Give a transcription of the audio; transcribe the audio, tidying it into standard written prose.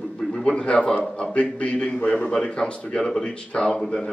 We wouldn't have a big meeting where everybody comes together, but each town would then have.